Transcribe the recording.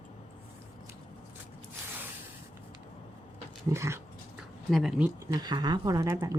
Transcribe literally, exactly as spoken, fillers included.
นี่ค่ะ ได้แบบนี้นะคะ พอเราได้แบบ